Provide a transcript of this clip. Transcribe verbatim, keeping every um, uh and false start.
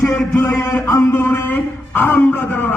জুলাইয়ের আন্দোলনে আমরা যারা।